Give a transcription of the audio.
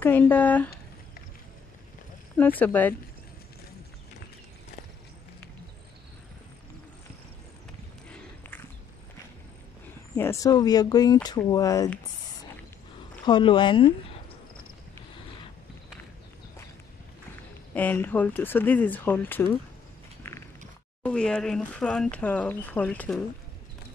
Kinda not so bad. Yeah, so we are going towards hall 1 and hall 2. So this is hall 2. We are in front of hall 2.